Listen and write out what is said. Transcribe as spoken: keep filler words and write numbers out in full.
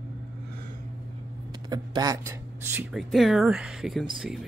A bat seat right there. You can see.